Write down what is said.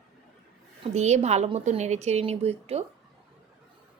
দিয়ে ভালো মতো নেড়ে চেড়ে নিব একটু।